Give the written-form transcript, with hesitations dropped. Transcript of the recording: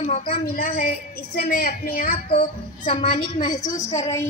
मौका मिला है, इससे मैं अपने आप को सम्मानित महसूस कर रही।